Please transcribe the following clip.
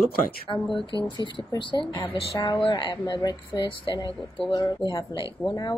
Look like? I'm working 50%. I have a shower, I have my breakfast, then I go to work. We have like 1 hour.